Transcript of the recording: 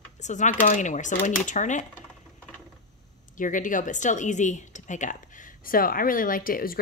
So it's not going anywhere. So when you turn it, you're good to go, but still easy to pick up. So I really liked it. It was great.